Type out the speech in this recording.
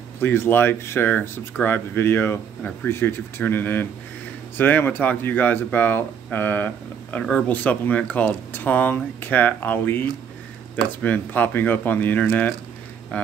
Please like, share, subscribe to the video, and I appreciate you for tuning in. Today I'm going to talk to you guys about an herbal supplement called Tongkat Ali that's been popping up on the internet.